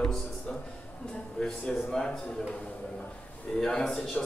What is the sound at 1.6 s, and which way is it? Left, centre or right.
Speech, centre.